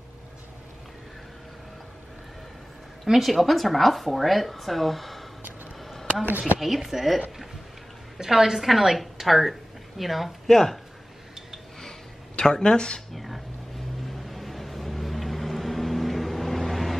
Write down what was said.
I mean, she opens her mouth for it, so I don't think she hates it. It's probably just kind of like tart, you know? Yeah. Tartness? Yeah.